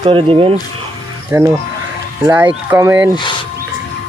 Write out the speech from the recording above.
করে দিবেন, যেন লাইক কমেন্ট।